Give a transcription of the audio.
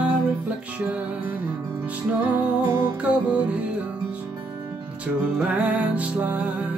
Reflection in the snow-covered hills until the landslide.